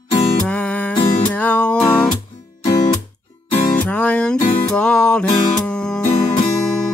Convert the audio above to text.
Right now I'm trying to fall down.